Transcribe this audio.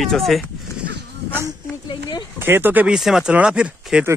बीचों से हम निकलेंगे। खेतों के बीच से मत चलो ना, फिर खेतों।